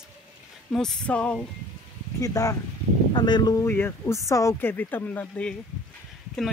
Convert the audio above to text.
No sol que dá, aleluia, o sol que é vitamina D, que nos